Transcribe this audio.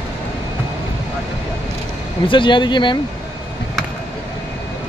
अमीषा जी यहाँ देखिए मैम।